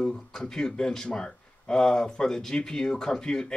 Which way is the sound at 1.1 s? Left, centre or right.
Left.